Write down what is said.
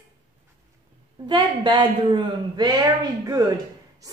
The bedroom. Very good.